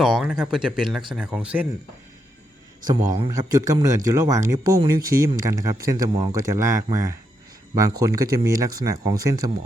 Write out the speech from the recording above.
2นะครับก็จะเป็นลักษณะของเส้น สมองนะครับ จุดกำเนิดอยู่ระหว่างนิ้วโป้งนิ้วชี้เหมือนกันนะครับ เส้นสมองก็จะลากมา บางคนก็จะมีลักษณะของเส้นสมอง